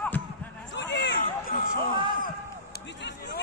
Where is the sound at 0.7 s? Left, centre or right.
Left.